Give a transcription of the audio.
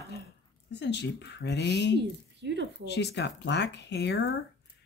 Isn't she pretty? She is beautiful. She's got black hair.